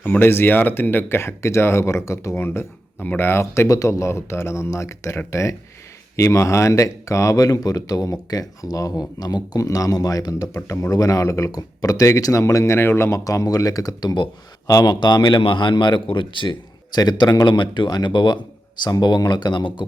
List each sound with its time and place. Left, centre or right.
0.0 s speech: left
3.7 s a man's voice: left
17.5 s a man's voice: left